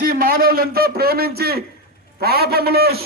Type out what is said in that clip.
మానవులు ఎంతో ప్రేమించి పాపములో.